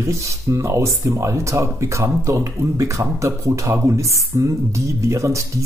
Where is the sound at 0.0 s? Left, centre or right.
Right.